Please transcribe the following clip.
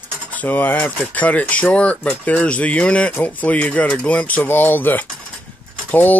So I have to cut it short, but there's the unit. Hopefully you got a glimpse of all the poles.